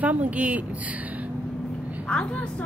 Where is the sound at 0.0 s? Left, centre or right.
Centre.